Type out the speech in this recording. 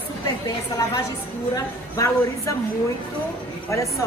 Super bem, essa lavagem escura valoriza muito. Olha só.